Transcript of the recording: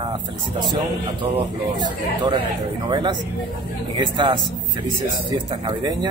Felicitación a todos los lectores de TVyNovelas en estas felices fiestas navideñas.